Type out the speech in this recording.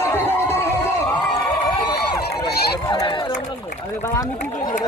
আরে ভাই, আমি কি করবো?